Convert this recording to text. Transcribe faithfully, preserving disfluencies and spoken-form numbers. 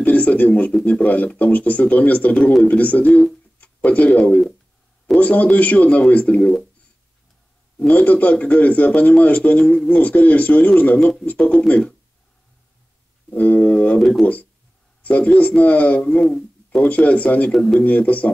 Пересадил, может быть, неправильно, потому что с этого места в другое пересадил, потерял ее. В прошлом году еще одна выстрелила. Но это так, как говорится, я понимаю, что они, ну, скорее всего, южные, но с покупных э, абрикос. Соответственно, ну, получается, они как бы не это самое.